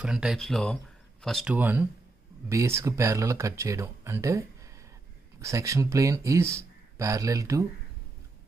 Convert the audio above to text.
Different టైప్స్లో first one బేస్కి parallel cut చేయడం, అంటే section plane is parallel to.